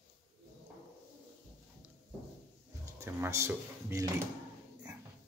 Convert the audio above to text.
Kita masuk bilik.